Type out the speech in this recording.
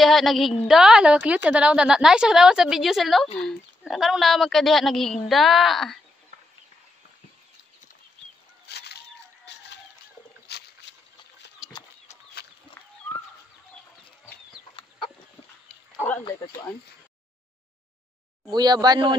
Diha naghigda, laga cute niya tanaw na. Nice siya tanaw sa video sel no. Nganong naman ka diha naghigda. Wala ang katuan. Guyabano.